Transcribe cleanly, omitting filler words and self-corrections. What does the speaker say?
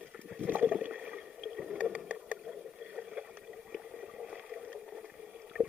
(no speech)